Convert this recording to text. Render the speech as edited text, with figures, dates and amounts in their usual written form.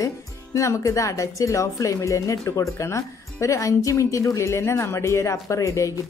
ഇനി നമുക്കിത് അടച്ച് ലോ ഫ്ലെയിമിൽ തന്നെ ഇട്ട് കൊടുക്കണം. ഒരു 5 മിനിറ്റിന്റെ ഉള്ളിൽ തന്നെ നമ്മുടെ ഈ ഒരു അപ്പം റെഡിയാക്കി.